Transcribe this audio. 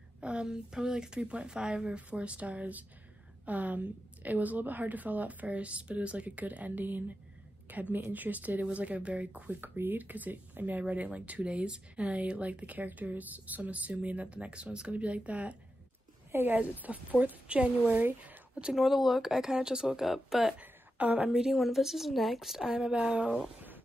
Probably like 3.5 or 4 stars. It was a little bit hard to follow at first, but it was like a good ending. Kept me interested. It was like a very quick read because I read it in like 2 days, and I like the characters, so I'm assuming that the next one's gonna be like that. Hey guys, it's the 4th of January. Let's ignore the look. I kind of just woke up, but I'm reading One of Us Is Next. I'm about